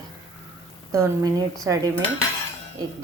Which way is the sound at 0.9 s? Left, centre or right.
Centre.